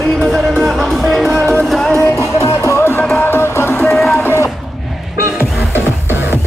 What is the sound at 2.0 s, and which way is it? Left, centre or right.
Music, left.